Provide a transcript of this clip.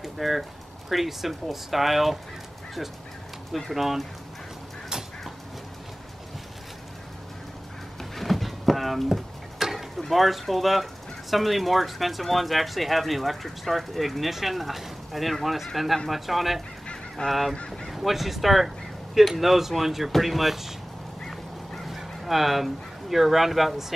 They're pretty simple style. Just loop it on. The bars fold up. Some of the more expensive ones actually have an electric start ignition. I didn't want to spend that much on it. Once you start getting those ones, you're pretty much you're around about the same.